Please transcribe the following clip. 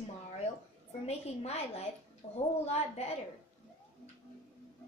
Mario, for making my life a whole lot better.